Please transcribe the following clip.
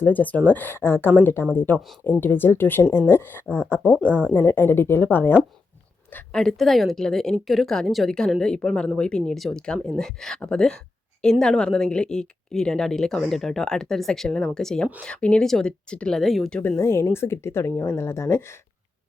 Just ഒന്ന് comment ഇട്ടാൽ മതി കേട്ടോ, ഇൻഡിവിജ്വൽ ട്യൂഷൻ എന്ന്. അപ്പോൾ ഞാൻ അതിന്റെ ഡീറ്റെയിൽ പറയാം. അടുത്തതായി വന്നിട്ടുള്ളത്, എനിക്കൊരു കാര്യം ചോദിക്കാനുണ്ട്, ഇപ്പോൾ മറന്നുപോയി, പിന്നീട് ചോദിക്കാം എന്ന്. അപ്പോൾ അത് എന്താണ് പറഞ്ഞതെങ്കിൽ ഈ വീഡിയോന്റെ അടിയിൽ കമൻറ്റ് ഇട്ടോ കേട്ടോ. അടുത്തൊരു സെക്ഷനിൽ നമുക്ക് ചെയ്യാം. പിന്നീട് ചോദിച്ചിട്ടുള്ളത് യൂട്യൂബിൽ നിന്ന് ഏണിങ്സ് കിട്ടി തുടങ്ങിയോ എന്നുള്ളതാണ്.